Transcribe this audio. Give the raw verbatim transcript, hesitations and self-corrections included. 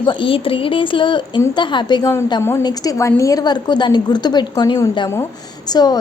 ఈ త్రీ డేస్లో ఎంత హ్యాపీగా ఉంటామో next one year వరకు దాన్ని గుర్తుపెట్టుకొని ఉంటాము. సో.